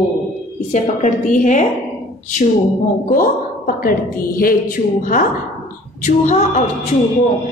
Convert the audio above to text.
इसे पकड़ती है, चूहों को पकड़ती है। चूहा और चूहों।